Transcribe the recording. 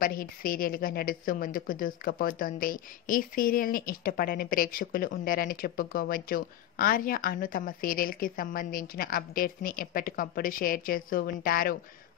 Hit సీరియల్గా నడుస్తూ ముందుకు దూసుకుపోతుంది. ఈ సీరియల్ని ఇష్టపడని ప్రేక్షకులు ఉండరని చెప్పుకోవచ్చు. ఆర్య అను తమ సీరియల్కి సంబంధించిన అప్డేట్స్ని ఎప్పటికప్పుడు షేర్ చేస్తూ ఉంటారు.